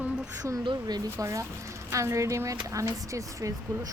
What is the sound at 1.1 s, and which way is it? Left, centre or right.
Speech, right.